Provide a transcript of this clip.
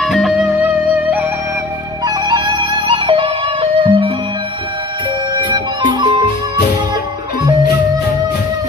(no speech)